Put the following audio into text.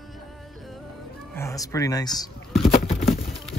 Yeah, that's pretty nice.